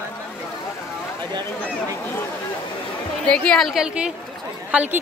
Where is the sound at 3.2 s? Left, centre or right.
Centre.